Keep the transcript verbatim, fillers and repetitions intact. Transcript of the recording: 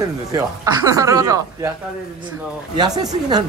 るんですよ。あ、なるほど。焼かれる順番を。痩せすぎなん。